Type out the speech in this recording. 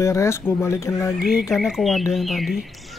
Beres, gue balikin lagi karena ke wadah yang tadi.